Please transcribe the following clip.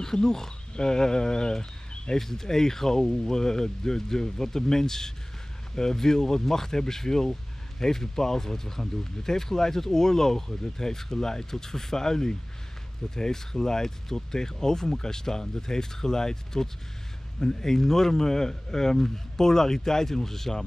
Genoeg heeft het ego, wat de mens wil, wat machthebbers wil, heeft bepaald wat we gaan doen. Dat heeft geleid tot oorlogen, dat heeft geleid tot vervuiling, dat heeft geleid tot tegenover elkaar staan, dat heeft geleid tot een enorme polariteit in onze samenleving.